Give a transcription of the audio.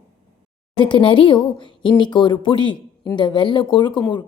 அதுக்கு நரியோ, இன்னைக்கு ஒரு புடி இந்த வெள்ளை கொழுக்கு.